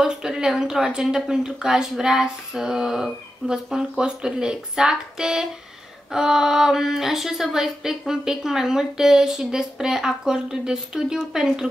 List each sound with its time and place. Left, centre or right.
0.0 s a woman's voice: centre